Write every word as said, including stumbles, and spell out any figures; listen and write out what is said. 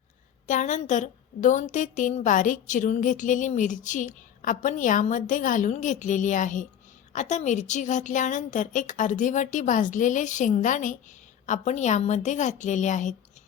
त्यानंतर दोन ते तीन बारीक चिरून घेतलेली मिरची आपण यामध्ये घालून घेतलेली आहे. आता मिरची घातल्यानंतर एक अर्धी वाटी भाजलेले शेंगदाणे आपण यामध्ये घातलेले आहेत.